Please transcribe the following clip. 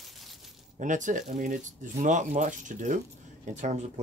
And that's it. I mean, there's not much to do in terms of putting.